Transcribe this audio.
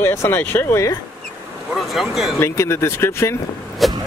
That's a nice shirt, güey, eh? Link in the description.